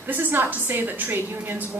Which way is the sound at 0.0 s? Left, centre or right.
Right.